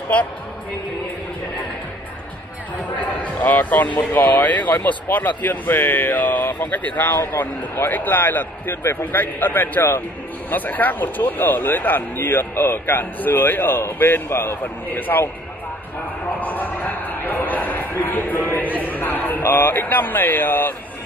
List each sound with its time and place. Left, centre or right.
0.1 s speech: left
3.3 s speech: left
7.3 s speech: left
16.3 s a sound: left